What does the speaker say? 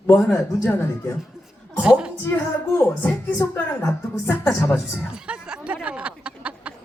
뭐 하나 문제 하나 낼게요. 검지하고 새끼손가락 놔두고 싹 다 잡아주세요.